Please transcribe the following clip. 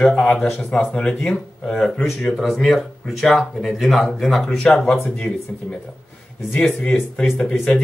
AD1601 ключ идет размер ключа, вернее, длина ключа 29 сантиметров. Здесь вес 359.